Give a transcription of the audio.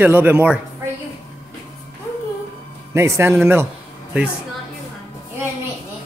A little bit more. Are you? Nate, stand in the middle, please. Not your line.